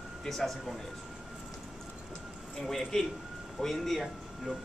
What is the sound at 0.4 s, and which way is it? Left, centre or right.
Speech, centre.